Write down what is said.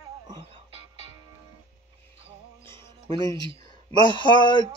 When I need you, my heart.